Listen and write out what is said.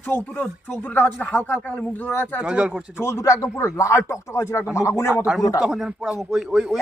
চোখ দুটো দেখা যাচ্ছিল হালকা হালকা খালি মুখ দুটো দেখা যাচ্ছে, আর জল জল করছে। চোখ দুটো একদম পুরো লাল টকটক হয়েছিল, একদম আগুনের মতো পুরোটা। আর মুখ তখন যেন পোড়া মুখ, ওই ওই ওই।